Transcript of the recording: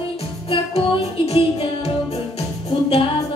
Какой идти дорогой, куда.